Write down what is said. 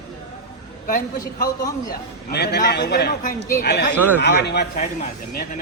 કાંઈ પછી ખાવ તો સમજ્યા. મેં તને ના પછી ન ખાઈને કે હાલે, ખાઈ. સરસ. માવાની વાત સાઈડમાં છે. મેં તને.